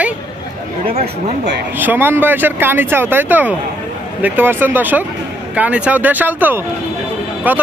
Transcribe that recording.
সমান বয়সের কানি চাও, তাই তো? দেখতে পাচ্ছেন দর্শক, কানি চাও দেশাল তো। কত?